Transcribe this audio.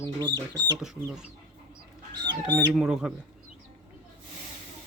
এবং গ্রোথ দেখেন কত সুন্দর। এটা মেবি মোরগ হবে।